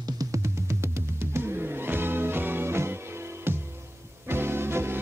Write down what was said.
(no speech)